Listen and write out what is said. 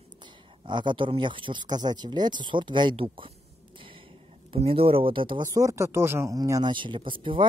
о котором я хочу рассказать, является сорт Гайдук. Помидоры вот этого сорта тоже у меня начали поспевать.